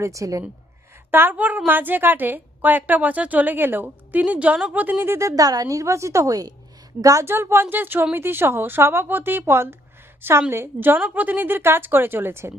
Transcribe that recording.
করেছিলেন। তারপর মাঝে কাটে কয়েকটা বছর চলে গেলেও তিনি জনপ্রতিনিধিদের দ্বারা নির্বাচিত হয়ে গাজল পঞ্চায়েত সমিতি সহ সভাপতি পদ সামলে জনপ্রতিনিধির কাজ করে চলেছেন।